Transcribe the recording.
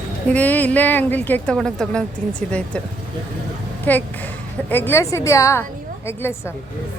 ಇದೇ ಇಲ್ಲೇ ಅಂಗಡಿಲಿ ಕೇಕ್ ತೊಗೊಂಡೋಗಿ ತೊಗೊಂಡೋಗಿ ತಿನ್ಸಿದ್ದಾಯ್ತು. ಕೇಕ್ ಎಗ್ಲೆಸ್ ಇದೆಯಾ? ಎಗ್ಲೆಸ್.